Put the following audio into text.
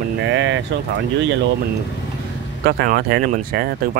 Mình để số điện thoại dưới Zalo, mình có cần hỏi thẻ thì mình sẽ tư vấn.